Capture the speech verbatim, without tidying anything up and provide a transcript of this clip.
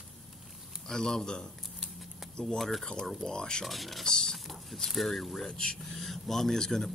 I love the, the watercolor wash on this. It's very rich. Mommy is gonna